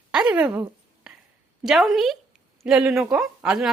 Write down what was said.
अरे बाबू, जाऊ मी, ललू नको अजून.